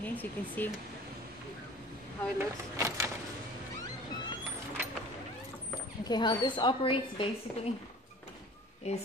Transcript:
Okay, so you can see how it looks. Okay, how this operates basically is